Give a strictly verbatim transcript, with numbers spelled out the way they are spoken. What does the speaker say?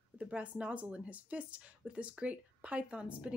with a brass nozzle in his fist, with this great python spitting.